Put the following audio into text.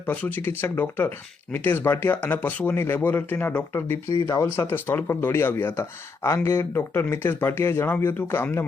પશુ ચિકિત્સક ડોક્ટર મિતેશ ભાટિયા અને પશુઓની લેબોરેટરીના ડોક્ટર દીપ્તિ રાવલ સાથે સ્થળ પર દોડી આવ્યા હતા. આ અંગે ડોક્ટર મિતેશ ભાટિયાએ જણાવ્યું હતું કે અમને